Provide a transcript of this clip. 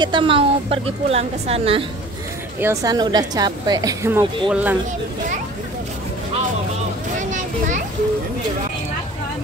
Kita mau pergi pulang ke sana. Ilsan udah capek mau pulang.